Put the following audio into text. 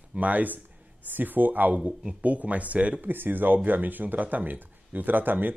Mas se for algo um pouco mais sério, precisa obviamente de um tratamento. E o tratamento